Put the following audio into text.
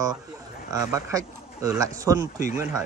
Bác khách ở Lại Xuân, Thủy Nguyên, Hải.